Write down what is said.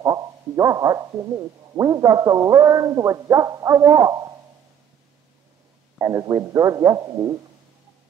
Talks to your heart through me. We've got to learn to adjust our walk. And as we observed yesterday,